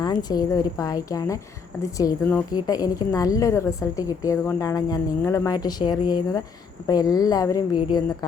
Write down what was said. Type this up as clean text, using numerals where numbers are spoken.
ഞാൻ ചെയ്ത ഒരു പായ്ക്കാണ്. അത് ചെയ്ത് നോക്കിയിട്ട് എനിക്ക് നല്ലൊരു റിസൾട്ട് കിട്ടിയത് കൊണ്ടാണ് ഞാൻ നിങ്ങളുമായിട്ട് ഷെയർ ചെയ്യുന്നത്. അപ്പോൾ എല്ലാവരും വീഡിയോ ഒന്ന്